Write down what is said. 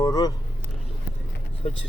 설치.